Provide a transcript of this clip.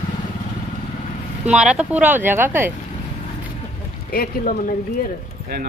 म्हारा तो पूरा हो जाएगा के? 1 किलो मन्ने भी दिए रे।